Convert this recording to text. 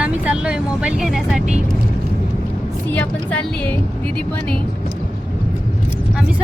आम्ही चाललोय मोबाईल घेण्यासाठी. सिया पण चालली आहे, दीदी पण आहे. आम्ही.